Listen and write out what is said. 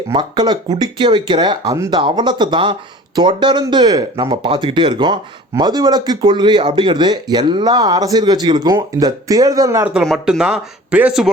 மக்களை குடிக்க வைக்கிற அந்த அவலத்தை தான் தொடர்ந்து நம்ம பார்த்துக்கிட்டே இருக்கோம். மதுவிலக்கு கொள்கை அப்படிங்கிறது எல்லா அரசியல் கட்சிகளுக்கும் இந்த தேர்தல் நேரத்தில் மட்டும்தான் பேசு.